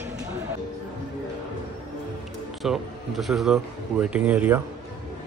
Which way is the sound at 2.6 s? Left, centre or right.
Centre.